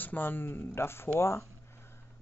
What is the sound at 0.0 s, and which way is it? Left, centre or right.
Speech, left.